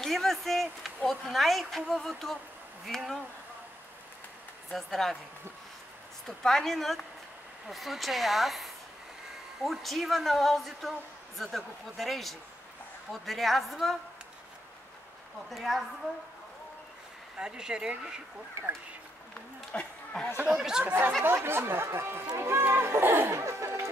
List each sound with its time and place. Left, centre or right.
0.0 s speech: centre
4.6 s speech: centre
6.2 s speech: centre
15.5 s speech: centre
17.4 s speech: centre
19.7 s a sound: centre
20.4 s speech: centre
20.8 s speech: right